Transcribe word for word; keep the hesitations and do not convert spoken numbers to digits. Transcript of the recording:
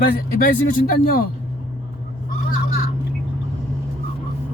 Iba, iba yung sinusundan nyo.